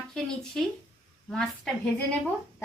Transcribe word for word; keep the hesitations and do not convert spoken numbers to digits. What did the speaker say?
মাখিয়ে নিচ্ছি, মাছটা ভেজে নেব।